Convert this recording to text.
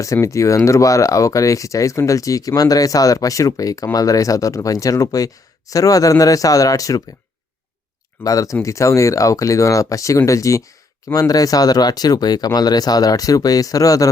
समिती नंदुरबार, आवक आली 140 क्विंटलची. किमान दर आहे 6500 रुपये, कमाल दर आहे 7095 रुपये, सर्वसाधारण दर आहे 6800 रुपये. बाजार समिती सावनेर, आवक आली 2500 क्विंटलची. किमान दर आहे 6800 रुपये, कमाल दर आहे 6800 रुपये, सर्वसाधारण.